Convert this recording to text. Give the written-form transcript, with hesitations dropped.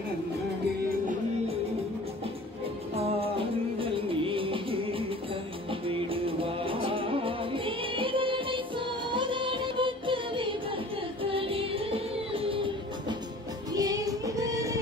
ஆறுதல் நீயே தந்திடுவாய். வேதனை சோதனை விபத்துகளில் எங்களை.